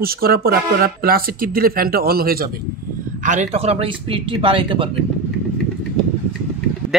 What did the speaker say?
Push করার পর আপনারা প্লাসে টিপ দিলে ফ্যানটা অন হয়ে যাবে, আর তখন আপনারা স্পিডটি বাড়াইতে পারবেন।